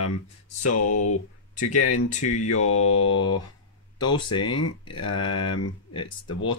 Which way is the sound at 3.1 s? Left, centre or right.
Centre.